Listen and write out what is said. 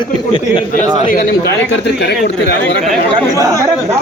Sir, ಈಗ ನಿಮ್ ಕಾರ್ಯಕರ್ತರಿಗೆ ಕರೆ ಕೊಡ್ತೀರಾ ಹೋರಾಟ?